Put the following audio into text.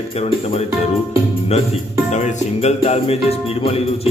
કરવાની તમારે જરૂર નથી. તમે સિંગલ તાલ મેં જે સ્પીડમાં લીધું છે.